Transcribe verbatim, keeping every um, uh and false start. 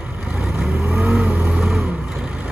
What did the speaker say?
(no speech)